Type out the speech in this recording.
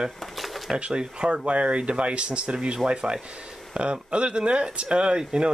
actually hardwire a device instead of use Wi-Fi. Other than that, you know,